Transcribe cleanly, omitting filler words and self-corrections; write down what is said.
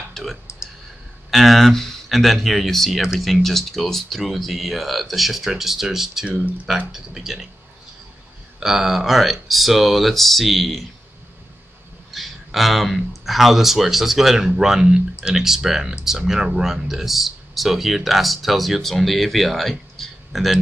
To it. And then here you see everything just goes through the shift registers to back to the beginning. Alright, so let's see how this works. Let's go ahead and run an experiment. So I'm going to run this. So here it tells you it's only AVI, and then